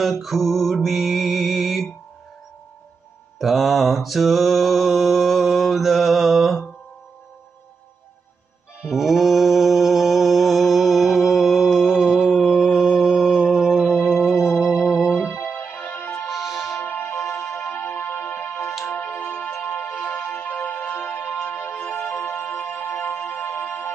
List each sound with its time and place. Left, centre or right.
0.0 s music: centre
3.3 s mantra: centre
8.8 s mantra: centre
14.8 s music: centre
15.7 s music: left
16.0 s music: left
16.3 s music: centre
16.8 s music: left
20.1 s music: centre
20.3 s music: left
21.5 s music: left